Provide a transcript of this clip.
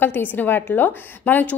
తీసిన వాటిలో మనం.